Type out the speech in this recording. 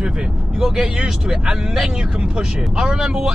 with it. You got to get used to it, and then you can push it. I remember what